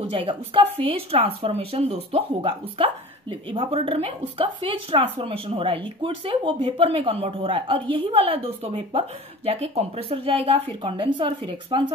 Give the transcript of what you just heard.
हो जाएगा, उसका फेज ट्रांसफॉर्मेशन दोस्तों होगा। उसका इवापोरेटर में उसका फेज ट्रांसफॉर्मेशन हो रहा है, लिक्विड से वो वेपर में कन्वर्ट हो रहा है। और यही वाला दोस्तों वेपर जाके कंप्रेसर जाएगा, फिर कंडेंसर, फिर एक्सपांसर।